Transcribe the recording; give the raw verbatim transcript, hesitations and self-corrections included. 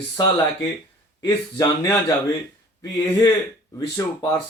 حصہ لے کے اس جانیا جاوے وی ایہہ وشو وپار۔